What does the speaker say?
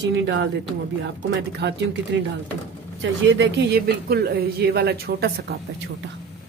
चीनी डाल देती हूँ, अभी आपको मैं दिखाती हूँ कितनी डालती हूँ। अच्छा ये देखें, ये बिल्कुल ये वाला छोटा सा कप है, छोटा।